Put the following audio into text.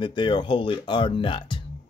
That they are holy are not.